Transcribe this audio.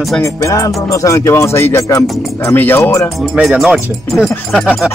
Están esperando, no saben que vamos a ir de acá a media hora. Medianoche.